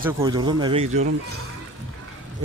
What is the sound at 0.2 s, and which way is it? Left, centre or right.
Speech, centre.